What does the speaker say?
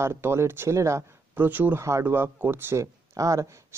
তার দলের ছেলেরা প্রচুর হার্ডওয়ার্ক করছে। আর।